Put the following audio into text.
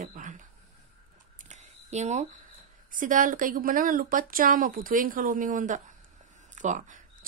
ꯌꯦꯡꯉꯣ, ꯁꯤꯗ ꯀꯩꯒꯨꯝꯕ ꯅꯪꯅ ꯂꯨꯄꯥ 100 ꯄꯨꯊꯣꯛꯑꯦꯅ ꯈꯜꯂꯣ ꯃꯤꯉꯣꯟꯗ ꯀꯣ.